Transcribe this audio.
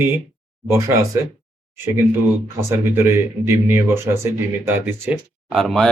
বসা আছে, সে কিন্তু খাঁচার ভিতরে ডিম নিয়ে বসা আছে, ডিমে তা দিচ্ছে। আর মা।